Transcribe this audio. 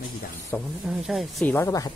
ไม่กี่อย่าง สองใช่400กว่าบาท